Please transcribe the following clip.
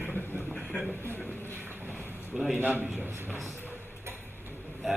Buna inanmayacaksınız.